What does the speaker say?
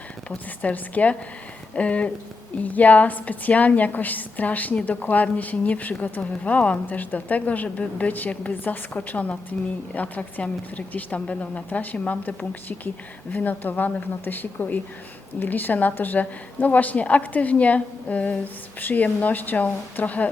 Pocysterskie. Ja specjalnie jakoś strasznie dokładnie się nie przygotowywałam też do tego, żeby być jakby zaskoczona tymi atrakcjami, które gdzieś tam będą na trasie. Mam te punkciki wynotowane w notesiku i liczę na to, że no właśnie aktywnie, z przyjemnością trochę.